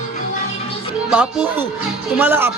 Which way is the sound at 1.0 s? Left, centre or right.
Centre.